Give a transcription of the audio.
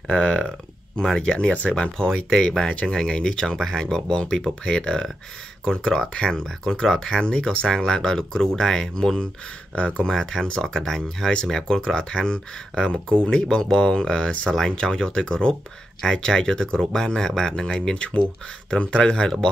អឺមួយរយៈនេះអត់សូវបានផុសទេបាទអញ្ចឹងថ្ងៃនេះចង់បង្ហាញបងបងពីប្រភេទកូនក្រអឋានបាទកូនក្រអឋាននេះក៏សាងឡើងដោយលោកគ្រូដែរមុនកុមារឋានសក់កដាញ់ហើយសម្រាប់កូនក្រអឋានមកគូនេះបងបងស្រឡាញ់ចង់យកទៅគោរពអាចចែកយកទៅគោរពបានណាបាទហ្នឹងហើយមានឈ្មោះត្រឹមត្រូវហើយរបស់។